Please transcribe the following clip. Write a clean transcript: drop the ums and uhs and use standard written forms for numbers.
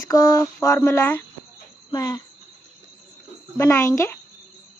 इसको फॉर्मूला में बनाएंगे।